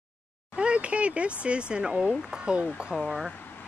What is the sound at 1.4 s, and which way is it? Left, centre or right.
Speech, centre.